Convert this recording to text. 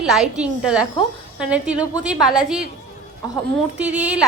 লাইটিংটা দেখো, মানে তিরুপতি বালাজির মূর্তি দিয়েই।